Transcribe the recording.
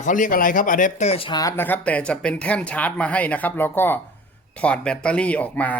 เขาเรียกอะไรครับอะแดปเตอร์ชาร์จนะครับ แต่จะเป็นแท่นชาร์จมาให้นะครับ แล้วก็ ถอดแบตเตอรี่ออกมา